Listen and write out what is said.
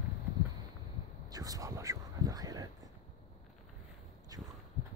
شوف سبحان الله، شوف هذا الخيرات، شوف.